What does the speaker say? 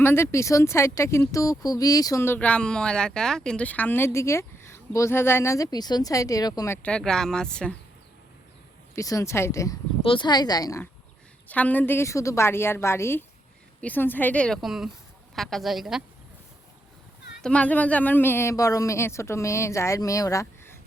আমাদের পিছন সাইডটা কিন্তু খুবই সুন্দর গ্রাম্য এলাকা, কিন্তু সামনের দিকে বোঝা যায় না যে পিছন সাইডে এরকম একটা গ্রাম আছে। পিছন সাইডে বোঝাই যায় না, সামনের দিকে শুধু বাড়ি আর বাড়ি, পিছন সাইডে এরকম ফাঁকা জায়গা। তো মাঝে মাঝে আমার মেয়ে, বড় মেয়ে, ছোট মেয়ে, জায়ের মেয়ে, ওরা